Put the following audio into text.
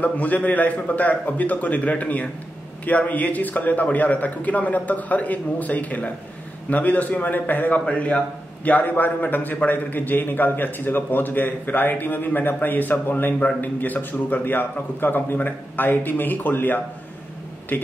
मतलब मुझे मेरी लाइफ में पता है अभी तक कोई रिग्रेट नहीं है कि यार मैं ये चीज़ कर लेता बढ़िया रहता, क्योंकि ना मैंने अब तक हर एक मूव सही खेला है। 9वीं 10वीं मैंने पहले का पढ़ लिया, 11वीं 12वीं में ढंग से पढ़ाई करके जेई निकाल के अच्छी जगह पहुंच गए। फिर आईआईटी में भी मैंने अपना ये सब ऑनलाइन ब्रांडिंग ये सब शुरू कर दिया, अपना खुद का कंपनी मैंने आईआईटी में ही खोल लिया, ठीक।